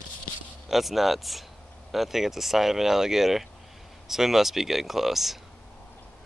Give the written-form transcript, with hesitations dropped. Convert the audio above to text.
That's nuts. I think it's a sign of an alligator. So we must be getting close.